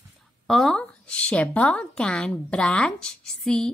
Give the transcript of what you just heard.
A ceiba can branch C.